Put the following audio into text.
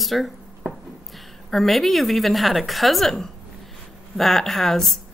Or maybe you've even had a cousin that has